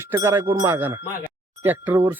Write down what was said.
कराय कोण मागा ना. ट्रॅक्टरवर.